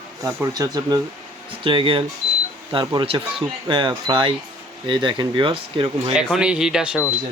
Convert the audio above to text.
তারপর হচ্ছে আপনার স্ট্রেগেল, তারপর হচ্ছে স্যুপ ফ্রাই। এই দেখেন ভিউয়ার্স, কিরকম হয়ে গেছে। এখনই হিট আসে।